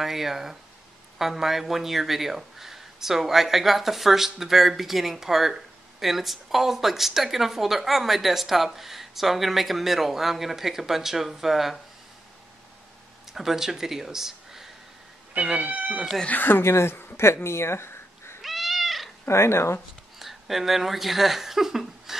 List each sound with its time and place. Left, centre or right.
0.0 s speech: centre
13.3 s speech: centre
15.6 s speech: right
16.3 s speech: left
16.6 s speech: left
18.4 s cat: centre
19.2 s speech: left
20.2 s a sound: centre